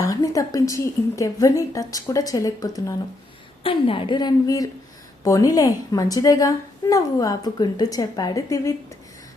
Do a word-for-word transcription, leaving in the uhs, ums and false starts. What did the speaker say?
దాన్ని తప్పించి ఇంకెవ్వరిని టచ్ కూడా చేయలేకపోతున్నాను అన్నాడు రణ్వీర్. పోనీలే, మంచిదేగా, నవ్వు ఆపుకుంటూ చెప్పాడు దివిత్.